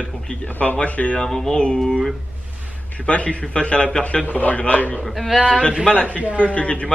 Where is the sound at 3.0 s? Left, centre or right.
Left.